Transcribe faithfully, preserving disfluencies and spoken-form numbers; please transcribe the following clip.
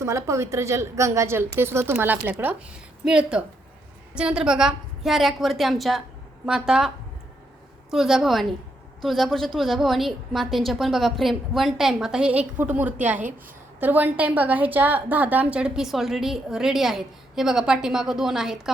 तुम्हाला पवित्र जल, गंगाजल ते सुद्धा तुम्हाला आपल्याकडं मिळतं. त्याच्यानंतर बघा, ह्या रॅकवरती आमच्या माता तुळजाभवानी, तुळजापूरच्या तुळजाभवानी मातेंच्या पण बघा frame one time. आता हे एक फूट मूर्ती आहे, तर वन टाईम बघा ह्याच्या दहा दहा आमच्याकडे piece already ready आहेत. हे बघा, पाठीमागं दोन आहेत.